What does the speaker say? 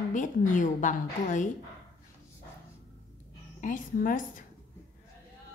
Biết nhiều bằng cô ấy. As much.